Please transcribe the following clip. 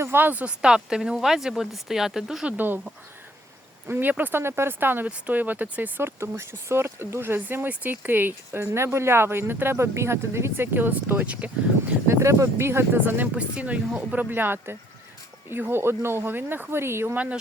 Вазу ставте, він у вазі буде стояти дуже довго. Я просто не перестану відстоювати цей сорт, тому що сорт дуже зимостійкий, не болявий, не треба бігати, дивіться, які листочки. Не треба бігати за ним, постійно його обробляти. Його одного, він не хворіє. У мене